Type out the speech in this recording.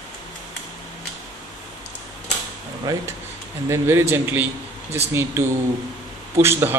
Alright, and then very gently just need to push the